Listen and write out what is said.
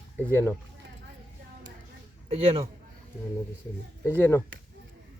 এই যে নো। এই যে নো। এই যে নো।